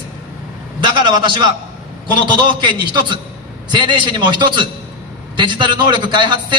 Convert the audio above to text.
だから私はこの都道府県に一つ、政令市にも一つ、デジタル能力開発セン